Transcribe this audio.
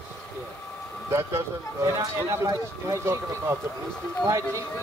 Yeah. That doesn't. And You're talking about the Bluetooth? My